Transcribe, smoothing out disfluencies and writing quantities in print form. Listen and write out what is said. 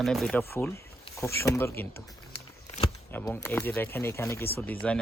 এখানে দুইটা ফুল খুব সুন্দর কিন্তু। এবং এই যে দেখেন এখানে কিছু ডিজাইন।